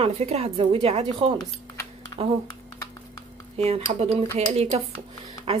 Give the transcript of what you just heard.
على فكرة هتزودي عادي خالص اهو، هي الحبة دول متهيألي يكفوا.